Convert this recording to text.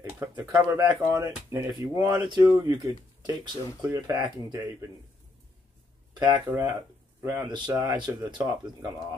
You put the cover back on it, and if you wanted to, you could take some clear packing tape and pack around the side so the top doesn't come off.